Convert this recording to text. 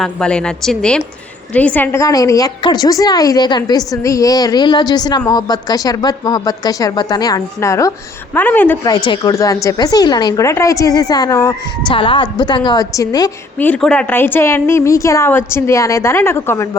నాకు భలే నచ్చింది. రీసెంట్గా నేను ఎక్కడ చూసినా ఇదే కనిపిస్తుంది. ఏ రీల్లో చూసినా మొహబ్బత్ కా షర్బత్, మొహబ్బత్ కా షర్బత్ అని అంటున్నారు. మనం ఎందుకు ట్రై చేయకూడదు అని చెప్పేసి ఇలా నేను కూడా ట్రై చేసేసాను. చాలా అద్భుతంగా వచ్చింది. మీరు కూడా ట్రై చేయండి. మీకు ఎలా వచ్చింది అనేదాన్ని నాకు కామెంట్.